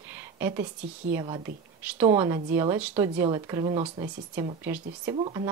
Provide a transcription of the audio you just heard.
Это стихия воды. Что она делает? Что делает кровеносная система прежде всего? Она